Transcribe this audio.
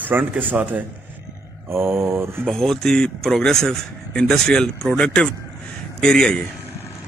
Front के साथ है और बहुत ही progressive industrial productive area ये।